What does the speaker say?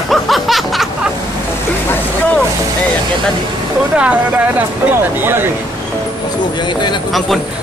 Go. Yang kayak tadi. Udah enak. Mau lagi. Bosku, yang itu enak tuh. Ampun.